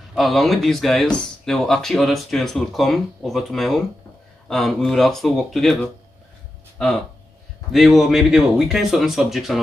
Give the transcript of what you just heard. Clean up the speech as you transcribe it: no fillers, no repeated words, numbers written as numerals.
Along with these guys, there were actually other students who would come over to my home, and we would also work together. Maybe they were weaker in certain subjects and